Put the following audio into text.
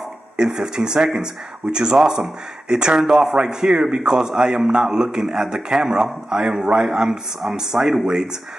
In 15 seconds, which is awesome. It turned off right here because I am not looking at the camera. I am right, I'm sideways.